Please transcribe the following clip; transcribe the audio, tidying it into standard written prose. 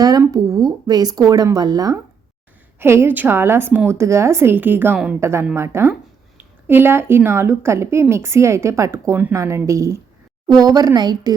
మందారం పువ్వు వేసుకోవడం వల్ల హెయిర్ చాలా స్మూత్గా సిల్కీగా ఉంటుందన్నమాట. ఇలా ఈ నాలుగు కలిపి మిక్సీ అయితే పట్టుకుంటున్నానండి. Over night.